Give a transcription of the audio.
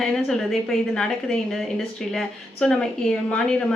என்ன சொல்கிறது, இப்போ இது நடக்குது இந்த இண்டஸ்ட்ரியில், ஸோ நம்ம மாநில.